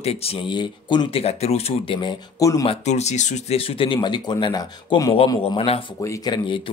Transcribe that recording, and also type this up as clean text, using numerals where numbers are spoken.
Tɛ tiɲɛ ye k'olu tɛ ka terroristew dɛmɛ, k'olu ma terroriste soutenir Mali kɔnɔna na, ko mɔgɔ mɔgɔ mana fɔ ko Ukraine ye.